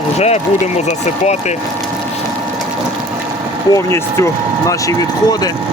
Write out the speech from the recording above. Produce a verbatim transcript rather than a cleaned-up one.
Вже будемо засипати повністю наші відходи.